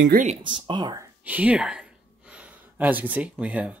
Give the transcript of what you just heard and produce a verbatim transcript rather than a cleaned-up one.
Ingredients are here. As you can see, we have